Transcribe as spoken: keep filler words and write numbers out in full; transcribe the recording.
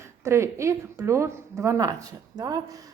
три ікс плюс дванадцять. Да?